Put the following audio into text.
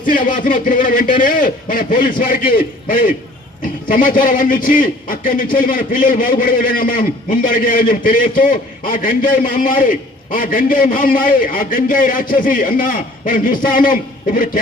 వాసన వచ్చిన కూడా వెంటనే మన పోలీస్ వారికి మరి సమాచారం అందించి అక్కడి నుంచి మన పిల్లలు బాగుపడే విధంగా మనం ముందడిగేయాలని చెప్పి తెలియజేస్తూ, ఆ గంజాయి మహమ్మారి, ఆ గంజాయి రాక్షసి అన్న మనం చూస్తా ఉన్నాం. ఇప్పుడు.